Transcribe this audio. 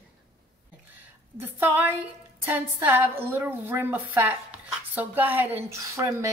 The thigh tends to have a little rim of fat, so go ahead and trim it.